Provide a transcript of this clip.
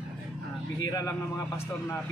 Bihira lang ng mga pastor na.